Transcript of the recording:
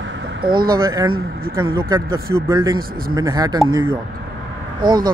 All the way end, you can look at the few buildings is Manhattan, New York. All the